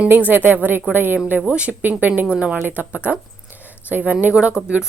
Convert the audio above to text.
Pendings అయితే ఎవరికి కూడా ఏం లేవు, షిప్పింగ్ పెండింగ్ ఉన్న వాళ్ళకి తప్పక. సో ఇవన్నీ కూడా ఒక బ్యూటిఫుల్.